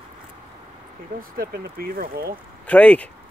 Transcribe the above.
Hey, don't step in the beaver hole. Craig.